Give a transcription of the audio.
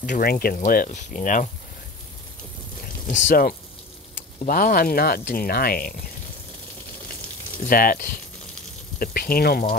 Drink and live, you know? So, while I'm not denying that the penal